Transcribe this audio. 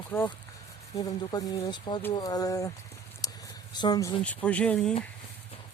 Mokro. Nie wiem dokładnie, ile spadło, ale sądząc po ziemi,